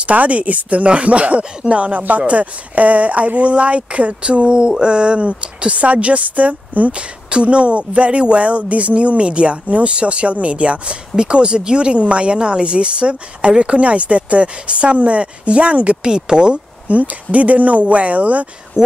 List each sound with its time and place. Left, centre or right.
0.0 s speech: right
2.0 s speech: right
6.9 s speech: right
16.0 s speech: right
16.9 s speech: right